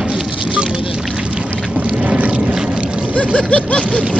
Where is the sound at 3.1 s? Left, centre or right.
Left.